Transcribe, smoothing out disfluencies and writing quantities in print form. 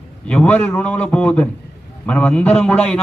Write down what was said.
ఎవరి రుణంలో పోవద్దని మనం అందరం కూడా.